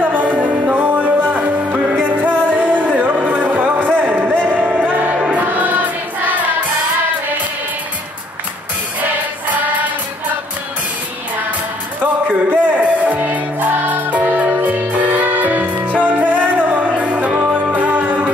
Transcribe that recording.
대답 없는 노을만 붉게 타는데. 여러분들만 해볼까요? 셋, 넷. 더 크게. 저 대답 없는 노을만.